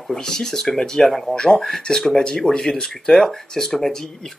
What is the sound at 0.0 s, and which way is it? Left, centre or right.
Speech, centre.